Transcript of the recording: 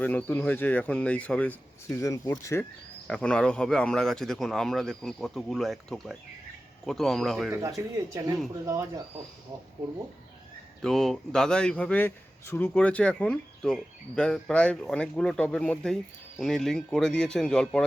নতুন হয়েছে, এখন এই সবে সিজন পড়ছে, এখন আরও হবে। আমড়া গাছে দেখুন, আমরা দেখুন কতগুলো এক থোকায় কত আমড়া হয়ে রয়েছে। গাছেরই চ্যানেল করে দেওয়া যা করবো। তো দাদা এইভাবে শুরু করেছে এখন, তো প্রায় অনেকগুলো টবের মধ্যেই উনি লিঙ্ক করে দিয়েছেন জল পড়ার।